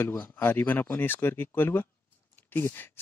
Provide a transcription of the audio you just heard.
हुआ, Re1 upon A square के equal हुआ, ठीक है।